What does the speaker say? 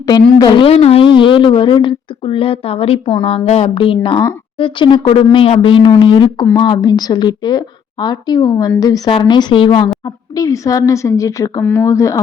பெண்கள் கல்யாணம் ஆகி 7 வருடத்துக்குள்ள தவறி போனாங்க அப்படின்னா வரதட்சணை கொடுமை அப்படின்னு ஒன்று இருக்குமா அப்படின்னு சொல்லிட்டு ஆர்டிஓ வந்து விசாரணை செய்வாங்க. அப்படி விசாரணை செஞ்சிட்டு இருக்கும் போது.